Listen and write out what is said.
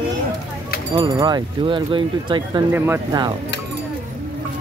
All right, we are going to Chaitanya Math now.